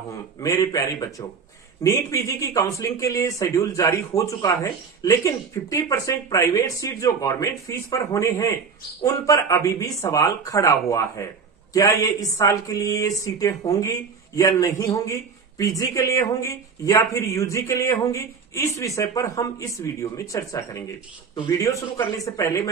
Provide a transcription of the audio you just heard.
हूं। मेरे प्यारे बच्चों, नीट पीजी की काउंसलिंग के लिए शेड्यूल जारी हो चुका है, लेकिन 50% प्राइवेट सीट जो गवर्नमेंट फीस पर होने हैं उन पर अभी भी सवाल खड़ा हुआ है। क्या ये इस साल के लिए ये सीटें होंगी या नहीं होंगी, पीजी के लिए होंगी या फिर यूजी के लिए होंगी, इस विषय पर हम इस वीडियो में चर्चा करेंगे। तो वीडियो शुरू करने से पहले मैं